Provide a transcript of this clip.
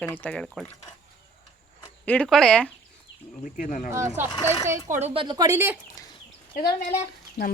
ನೀಟಾಗಿ ಹೇಳ್ಕೊಳ್ಳಿ, ಹಿಡ್ಕೊಳ್ಳಿ. ಅದಕ್ಕೆ ನಾನು ಸೊಪ್ಪೈತೆ ಕೊಡು ಬದ್ಲು ಕೊಡಿಲಿ ಇದರ ಮೇಲೆ. ನಮ್ಮ.